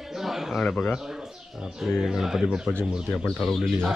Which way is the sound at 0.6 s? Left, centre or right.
Left.